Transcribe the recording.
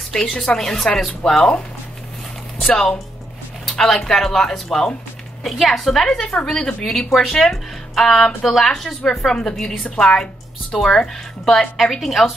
Spacious on the inside as well. So I like that a lot as well. Yeah, so that is it for really the beauty portion. The lashes were from the beauty supply store, but everything else